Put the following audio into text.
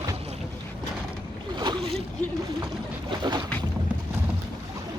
ไม่กิน